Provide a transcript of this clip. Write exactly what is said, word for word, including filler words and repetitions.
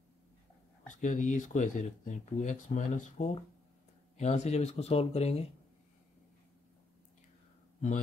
उसके बाद ये इसको ऐसे रखते हैं to x minus four. यहाँ से जब इसको सॉल्व करेंगे।